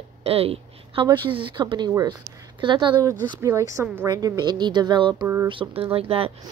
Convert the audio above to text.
Hey, how much is this company worth? Because I thought it would just be like some random indie developer or something like that.